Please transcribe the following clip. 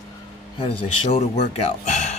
That is a shoulder workout.